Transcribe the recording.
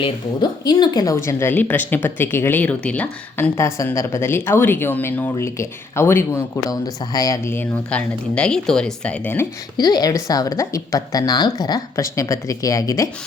ಇರ್ಬೋದು. ಇನ್ನು ಕೆಲವು ಜನರಲ್ಲಿ ಪ್ರಶ್ನೆ ಪತ್ರಿಕೆಗಳೇ ಇರುವುದಿಲ್ಲ. ಅಂತಹ ಸಂದರ್ಭದಲ್ಲಿ ಅವರಿಗೆ ಒಮ್ಮೆ ನೋಡಲಿಕ್ಕೆ ಅವರಿಗೂ ಕೂಡ ಒಂದು ಸಹಾಯ ಆಗಲಿ ಎನ್ನುವ ಕಾರಣದಿಂದಾಗಿ ತೋರಿಸ್ತಾ ಇದ್ದೇನೆ. ಇದು 2024ರ ಪ್ರಶ್ನೆ ಪತ್ರಿಕೆಯಾಗಿದೆ.